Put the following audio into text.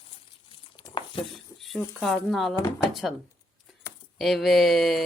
Dur, şu kağıdını alalım, açalım. Evet.